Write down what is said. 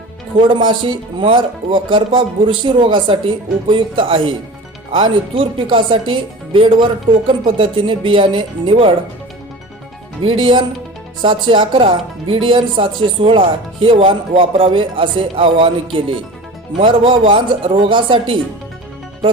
खोडमाशी, मर व करपा बुरशी रोगासाठी उपयुक्त आहे आणि तूर पिकासाठी बेडवर टोकन पद्धतीने बियाणे निवड BDN 711, BDN 716 हे वाण वापरावे असे आवाहन केले. मर व वांज रोगासाठी.